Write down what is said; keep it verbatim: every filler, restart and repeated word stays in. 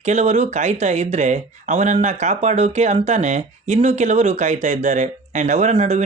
ಕೆಲವರು ಕಾಯ್ತಾ ಇದ್ರೆ, ಅವನನ್ನ ಕಾಪಾಡೋಕೆ ಅಂತಾನೆ ಇನ್ನು ಕೆಲವರು ಕಾಯ್ತಾ ಇದ್ದಾರೆ. ಆ್ಯಂಡ್ ಅವರ ನಡುವಿನ.